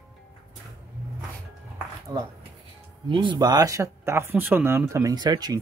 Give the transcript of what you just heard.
Olha lá. Luz baixa, tá funcionando também certinho.